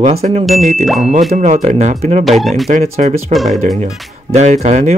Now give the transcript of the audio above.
Iwasan nyong gamitin ang modem router na pinrovide ng internet service provider nyo dahil karaniwan